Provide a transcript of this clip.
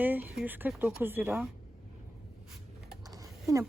149 lira. Yine.